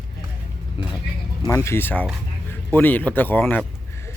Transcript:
นะครับ มันพี่สาวโอ้นี่รถเจ้าของนะครับ